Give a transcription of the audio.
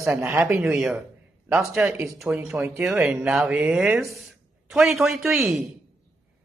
And a Happy New Year. Last year is 2022 and now is 2023.